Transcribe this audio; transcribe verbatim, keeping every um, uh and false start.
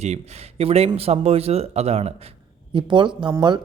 ചെയ്യും. ഇവിടെയും സംഭവിച്ചത് അതാണ്. ഇപ്പോൾ നമ്മൾ.